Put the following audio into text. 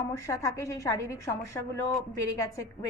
সমস্যা থাকে, সেই শারীরিক সমস্যাগুলো বেড়ে গেছে।